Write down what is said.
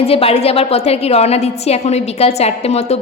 যে বাড়ি যাবার পথে আর কি রওনা দিচ্ছি, এখন ওই বিকাল 4টে মতো।